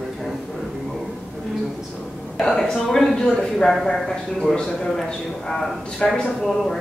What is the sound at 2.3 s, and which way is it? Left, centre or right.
A man's voice, centre.